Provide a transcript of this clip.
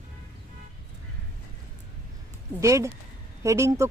Dead heading तो।